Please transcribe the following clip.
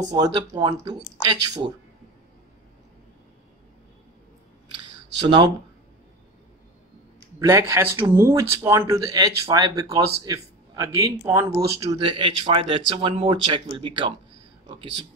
For the pawn to h4. So now black has to move its pawn to the h5, because if again pawn goes to the h5, that's a one more check will become. Okay, so